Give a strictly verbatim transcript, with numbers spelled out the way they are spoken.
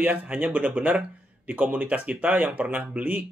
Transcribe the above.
Ya, hanya benar-benar di komunitas kita yang pernah beli.